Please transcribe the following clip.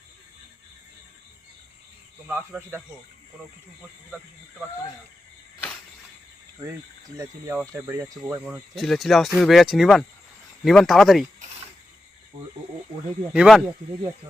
তোমরা আশেপাশে দেখো, কোনো কিছু উপস্থিতি বা কিছু বুঝতে পারছো কিনা। ওই চিল্লাচিল্লি আওয়াজটা বেড়ে যাচ্ছে বোবাই মনে হচ্ছে। চিল্লা চিল্লা আওয়াজ কিন্তু বেড়ে যাচ্ছে। নিবান, নিবান, তাড়াতাড়ি। ও রেগে যাচ্ছে। নিবান। রেগে যাচ্ছে, রেগে যাচ্ছে।